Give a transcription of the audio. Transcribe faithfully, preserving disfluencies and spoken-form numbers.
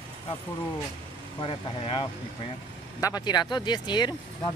Tá por quarenta reais, cinquenta. Dá pra tirar todo esse dinheiro? Dá.